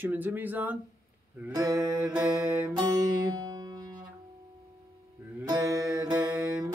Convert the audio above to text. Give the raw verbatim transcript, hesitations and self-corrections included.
İkinci mizan. Re, re, mi. Re, re,